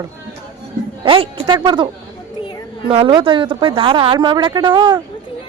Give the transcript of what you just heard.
ಏಯ್, ಕಿತ್ತಾಕ್ಬಾರ್ದು. 40-50 ರೂಪಾಯಿ ದಾರ ಹಾಳು ಮಾಡ್ಬಿಡ ಕಣೋ.